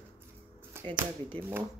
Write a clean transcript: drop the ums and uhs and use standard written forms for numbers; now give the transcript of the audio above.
Eda vidimo.